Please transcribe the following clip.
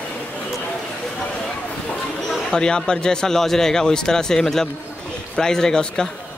और यहाँ पर जैसा लॉज रहेगा वो इस तरह से मतलब प्राइस रहेगा उसका।